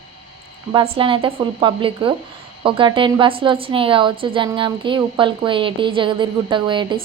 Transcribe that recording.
బస్సులోనైతే full public. ఒక 10 బస్సులు వచ్చినాయి కావచ్చు జనగాంకి. ఉప్పల్కి పోయేటి, జగద్గిరిగుట్టకు పోయేటి.